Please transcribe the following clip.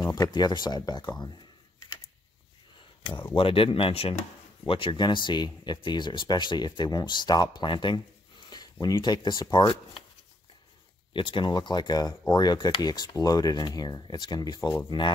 And I'll put the other side back on. What I didn't mention, what you're going to see if these are, especially if they won't stop planting, when you take this apart, it's going to look like a Oreo cookie exploded in here. It's going to be full of